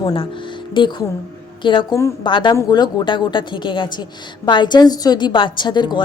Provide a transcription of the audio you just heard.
না। দেখুন কীরকম বাদামগুলো গোটা গোটা থেকে গেছে। বাই চান্স যদি বাচ্চাদের গলা